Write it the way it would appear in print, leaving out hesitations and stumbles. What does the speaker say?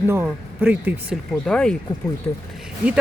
Прийти в Сільпо, да, і купити. І